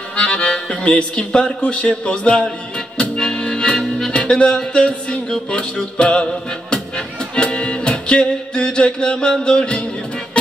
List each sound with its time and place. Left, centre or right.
0.1 s music: left
3.7 s music: centre
4.1 s music: left
5.3 s speech: centre
6.7 s music: left